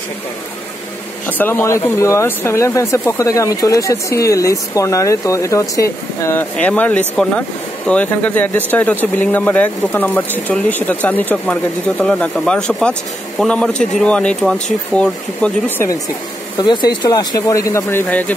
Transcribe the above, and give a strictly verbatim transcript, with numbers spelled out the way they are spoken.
আসসালামু আলাইকুম viewers, family and ফ্রেন্ডসের পক্ষ থেকে আমি চলে এসেছি লেস কর্নারে। তো এটা হচ্ছে M R less corner. তো এখানকার যে অ্যাড্রেসটা, এটা হচ্ছে বিল্ডিং নাম্বার এক, দোকান নাম্বার ছেচল্লিশ, এটা চাঁদনি চক মার্কেট, দ্বিতীয় তলা, ঢাকা বারোশো পাঁচ। ফোন নাম্বার হচ্ছে zero one eight one three four triple zero seven six. তো ভিউয়ার্স, এই স্টলে আসলে পরে কিন্তু আপনার এই ভাইয়াকে